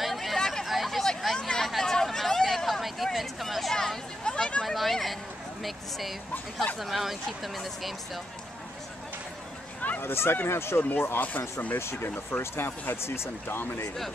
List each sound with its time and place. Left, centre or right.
0.0 s hubbub: centre
0.4 s hubbub: centre
0.7 s hubbub: centre
3.7 s a sound: centre
4.6 s a sound: centre
5.6 s speech: centre
9.8 s a sound: left
10.0 s speech: left
10.8 s speech: left
11.8 s speech: left